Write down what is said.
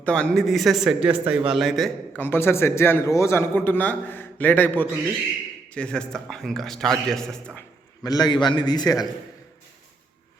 మొత్తం అన్నీ తీసేసి సెట్ చేస్తా. ఇవాళ అయితే కంపల్సరీ సెట్ చేయాలి. రోజు అనుకుంటున్నా లేట్ అయిపోతుంది, చేసేస్తా, ఇంకా స్టార్ట్ చేసేస్తా మెల్లగా. ఇవన్నీ తీసేయాలి.